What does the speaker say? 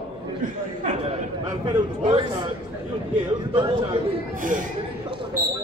Yeah. Matter of fact, it was the third time. Yeah, it was the third time. Yeah.